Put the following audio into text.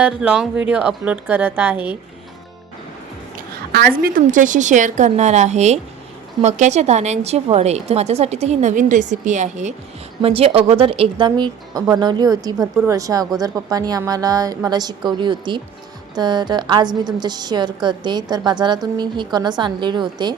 Long video upload करत आहे. आज मी तुमच्याशी शेअर करणार आहे मक्याच्या दाण्यांचे वडे. तर माझ्यासाठी तर ही नवीन रेसिपी आहे. म्हणजे अगोदर एकदा मी बनवली होती, भरपूर वर्षा अगोदर पप्पांनी मला शिकवली होती. तर आज मी तुमच्याशी शेअर करते. तर बाजारातून मी हे कणस आणलेले होते.